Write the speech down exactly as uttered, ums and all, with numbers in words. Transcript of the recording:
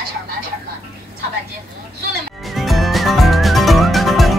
慢吃慢吃的，差半斤。送的。